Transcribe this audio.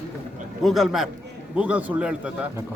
Google map, Google ಸುಳ್ಳು ಹೇಳ್ತತ?